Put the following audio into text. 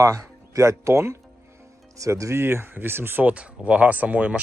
5 тонн. Це 2800 вага самої машини.